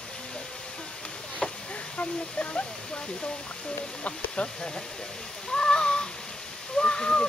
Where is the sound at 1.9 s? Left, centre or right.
Left.